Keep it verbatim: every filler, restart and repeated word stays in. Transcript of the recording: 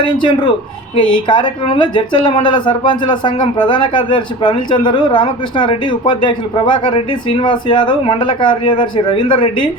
ఇంకా ఈ కార్యక్రమంలో జడ్చర్ల మండల సర్పంచుల సంఘం ప్రధాన కార్యదర్శి ప్రనిల్ చందరు, రామకృష్ణారెడ్డి, ఉపాధ్యక్షులు ప్రభాకర్ రెడ్డి, శ్రీనివాస్ యాదవ్, మండల కార్యదర్శి రవీందర్ రెడ్డి.